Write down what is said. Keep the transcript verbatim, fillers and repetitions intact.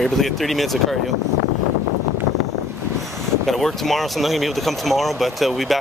Able to get thirty minutes of cardio. Got to work tomorrow, so I'm not gonna be able to come tomorrow, but uh, we'll be back.